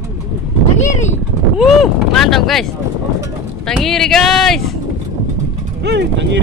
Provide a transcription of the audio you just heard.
Tangiri. Wuh, mantap guys. Tangiri guys. Tangiri.